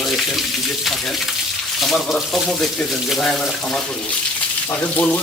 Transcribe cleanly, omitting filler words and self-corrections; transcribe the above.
রয়েছেন, বিদেশ থাকেন, খামার করার স্বপ্ন দেখতেছেন যে ভাই আমি একটা খামার করবো, তাকে বলবো।